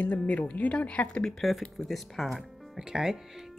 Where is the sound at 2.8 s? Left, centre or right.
Centre.